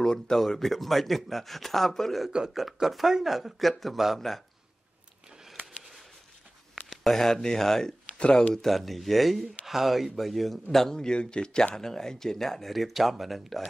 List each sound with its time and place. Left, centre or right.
0.0 s speech: centre
6.9 s speech: centre